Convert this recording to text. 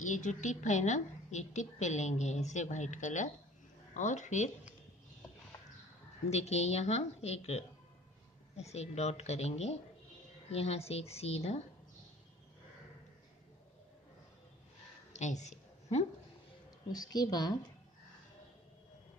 ये जो टिप है ना, ये टिप पे लेंगे ऐसे वाइट कलर और फिर देखिए यहाँ एक ऐसे एक डॉट करेंगे, यहाँ से एक सीधा ऐसे। उसके बाद।